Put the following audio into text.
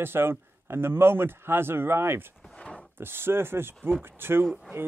Own, and the moment has arrived. The Surface Book 2